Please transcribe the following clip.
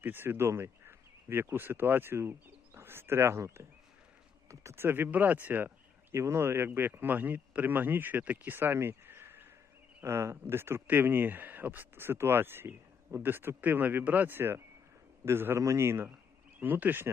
Підсвідомий, в яку ситуацію стрягнути. Тобто це вібрація, і воно якби як магніт примагнічує такі самі деструктивні ситуації. От деструктивна вібрація, дисгармонійна, внутрішня.